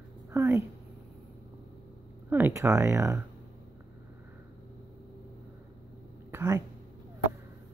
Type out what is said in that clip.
Hi. Hi, Kaya. Kai.